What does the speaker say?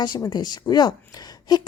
하시면 되시고요.